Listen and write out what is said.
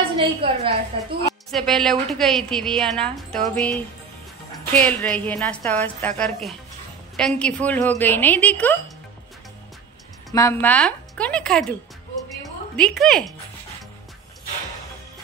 नहीं कर रहा था तू। सबसे पहले उठ गई थी वियाना, तो अभी खेल रही है नाश्ता वास्ता करके। टंकी फुल हो गई नहीं दीकू? मामा कोने खाधू दीकू?